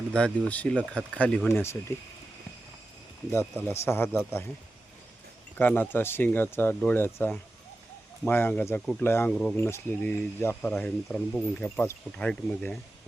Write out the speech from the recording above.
10 दिवस शिल्लक हात खाली होण्यासाठी. दाताला सहा दात आहे. कानाचा, शिंगाचा, डोळ्याचा, मायांगाचा कुठलाही अंगरोग नसलेली जाफर आहे मित्रांनो. बघून घ्या, 5 फूट हाईटमध्ये आहे.